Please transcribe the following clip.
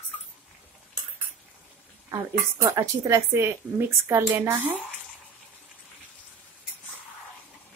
अब इसको अच्छी तरह से मिक्स कर लेना है।